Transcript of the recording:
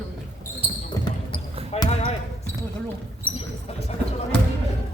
하이 하이 하이.